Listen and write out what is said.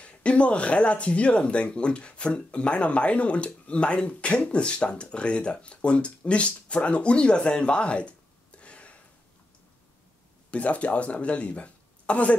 Immer relativiere im Denken und von meiner Meinung und meinem Kenntnisstand rede und nicht von einer universellen Wahrheit. Bis auf die Ausnahme der Liebe. Aber selbst